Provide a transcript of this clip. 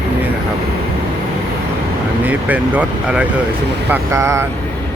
นี่นะครับ อันนี้เป็นรถอะไรเอ่ยสมุทรปราการ